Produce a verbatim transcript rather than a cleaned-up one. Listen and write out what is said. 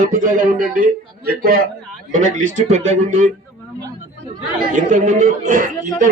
ఓపికగా ఉండండి. ఎక్కువ మనకి లిస్టు పెద్దగా ఉంది. ఇంతకుముందు ఇంత.